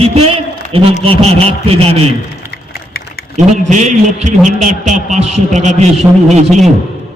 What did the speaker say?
দিতে এবং কথা রাখতে জানে। এবং যেই লক্ষ্মীর ভান্ডারটা 500 টাকা দিয়ে শুরু হয়েছিল,